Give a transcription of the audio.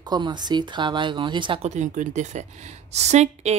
Kòmanse travay ranje sa kote ke nou te fè 5.